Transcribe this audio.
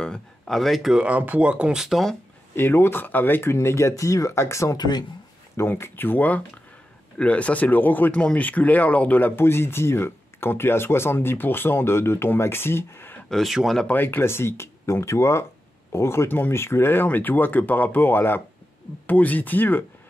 avec un poids constant et l'autre avec une négative accentuée. Donc tu vois, ça c'est le recrutement musculaire lors de la positive, quand tu es à 70% de ton maxi sur un appareil classique. Donc tu vois, recrutement musculaire, mais tu vois que par rapport à la positive,